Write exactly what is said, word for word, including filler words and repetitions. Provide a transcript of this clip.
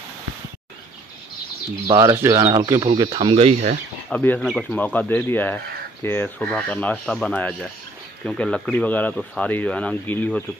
बारिश जो है ना हल्की फुल्की थम गई है। अभी इसने कुछ मौका दे दिया है कि सुबह का नाश्ता बनाया जाए, क्योंकि लकड़ी वगैरह तो सारी जो है ना गीली हो चुकी।